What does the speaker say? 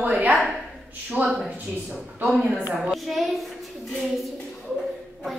Ряд четных чисел. Кто мне назовет? 6, 10.